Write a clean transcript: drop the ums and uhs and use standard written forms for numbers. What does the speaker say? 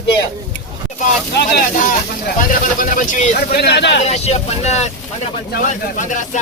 5, 15, 10, 15, 15, 15, 25, 1550, 15, 55, 15.